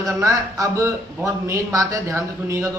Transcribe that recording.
करना है। अब बहुत मेन बात है, ध्यान से सुनिएगा।